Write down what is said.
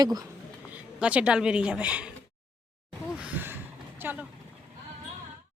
গাছের ডাল বেরিয়ে যাবে। উফ, চলো।